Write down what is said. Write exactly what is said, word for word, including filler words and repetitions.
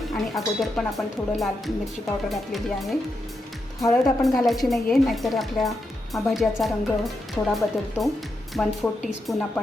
आणि अगोदर पण आपण थोडं लाल मिरची पावडर घातलेली आहे. हळद आपण घालायची नाही आहे, नाहीतर आपल्या भज्याचा रंग थोडा बदलतो. One fourth teaspoon आपण.